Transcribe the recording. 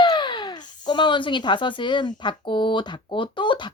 꼬마 원숭이 다섯은 닦고 닦고 또 닦고.